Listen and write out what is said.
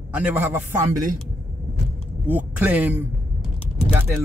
I never have a family who claim that they